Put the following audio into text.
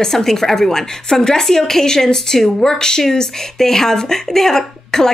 There's something for everyone. From dressy occasions to work shoes, they have a collection.